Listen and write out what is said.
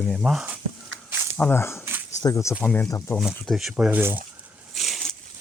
Nie ma, ale z tego, co pamiętam, to one tutaj się pojawiają.